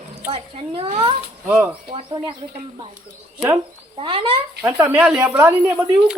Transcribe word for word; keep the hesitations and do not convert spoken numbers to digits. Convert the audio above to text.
કરશન્યો હા. ઓટો ને આપણે તમે બાર. શેમ? તાના. અને તમે આ લેબડાની ને બધી.